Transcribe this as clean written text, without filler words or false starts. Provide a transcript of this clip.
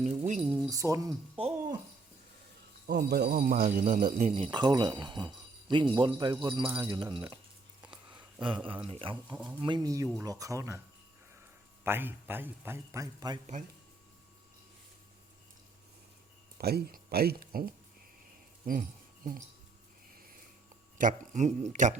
วิ่งซนโอ้ อ้อมไปอ้อมมาอยู่นั่นน่ะนี่เขาแหละ วิ่งวนไปวนมาอยู่นั่นน่ะ เออนี่เอาไม่มีอยู่หรอกเขาน่ะ ไปไปไปไปไปไป ไปไปเอา จับจับ